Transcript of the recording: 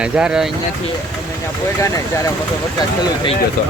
જ્યારે અહીંયાથી અમે અહીંયા પહોંચ્યા ને ત્યારે પાછો વરસાદ ચાલુ થઈ ગયો હતો.